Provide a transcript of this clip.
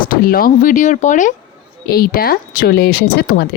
Long ভিডিওর পরে এইটা চলে এসেছে তোমাদের।